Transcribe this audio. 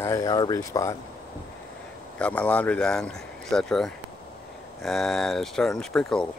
My RV spot. Got my laundry done, etc. And it's starting to sprinkle.